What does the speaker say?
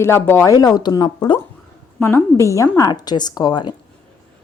ఇలా బాయిల్ అవుతున్నప్పుడు మనం బియ్యం యాడ్ చేసుకోవాలి.